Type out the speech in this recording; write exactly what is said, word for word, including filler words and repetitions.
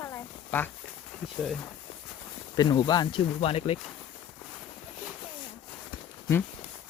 อะไร ปักเฉยๆเป็นหมู่บ้านชื่อหมู่บ้านเล็กๆ หืม